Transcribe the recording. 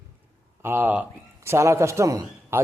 చాలా కష్టం. ఆ.